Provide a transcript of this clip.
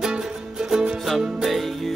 Someday you.